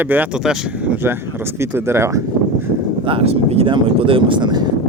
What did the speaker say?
Бюету теж вже розквітли дерева. Зараз ми підійдемо і подивимося на них.